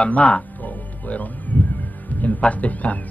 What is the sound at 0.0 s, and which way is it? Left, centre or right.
Music, left.